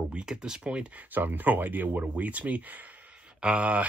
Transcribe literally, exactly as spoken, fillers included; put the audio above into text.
Week at this point, so I have no idea what awaits me. Uh,